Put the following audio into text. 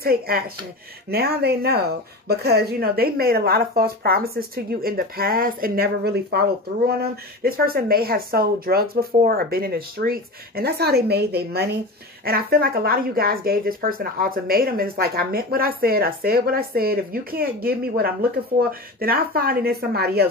Take action. Now they know because, you know, they made a lot of false promises to you in the past and never really followed through on them. This person may have sold drugs before or been in the streets, and that's how they made their money. And I feel like a lot of you guys gave this person an ultimatum, and it's like, I meant what I said. I said what I said. If you can't give me what I'm looking for, then I'll find it in somebody else.